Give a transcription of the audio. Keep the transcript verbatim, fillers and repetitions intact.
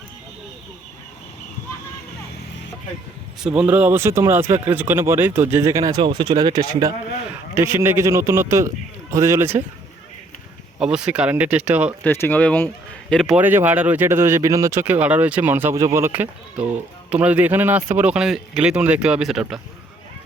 So বন্ধুরা, অবশ্যই তোমরা আসবে কিছুক্ষণের পরেই। তো যে যেখানে আছে অবশ্যই চলে আসবে। টেস্টিংটা টেস্টিংটা কিছু নতুনত্ব হতে চলেছে। অবশ্যই কারেন্টের টেস্টটা টেস্টিং হবে। এবং এরপরে যে ভাড়া রয়েছে, এটা রয়েছে বিনন্দ চকে ভাড়া রয়েছে মনসা পুজো উপলক্ষে। তো তোমরা যদি এখানে না আসতে পারো, ওখানে গেলেই তোমরা দেখতে পাবে সেট আপটা।